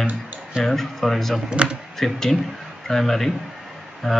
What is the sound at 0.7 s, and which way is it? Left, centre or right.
Speech, centre.